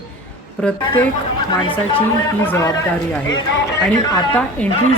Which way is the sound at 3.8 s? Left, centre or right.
Centre.